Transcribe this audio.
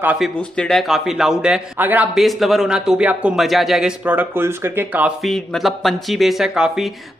काफी बूस्टेड है, काफी लाउड है। अगर आप बेस लवर हो ना तो भी आपको मजा आ जाएगा इस प्रोडक्ट को यूज करके। काफी मतलब पंची बेस है, काफी।